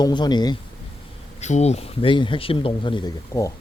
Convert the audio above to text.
동선이 주 메인 핵심 동선이 되겠고.